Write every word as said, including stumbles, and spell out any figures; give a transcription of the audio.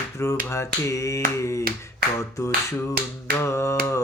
প্রভাতে কত সুন্দর।